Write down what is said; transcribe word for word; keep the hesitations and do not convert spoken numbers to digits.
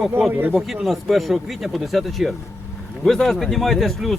Ходу. Рибохід у нас з першого квітня по десяте червня. Ви зараз піднімаєте шлюз.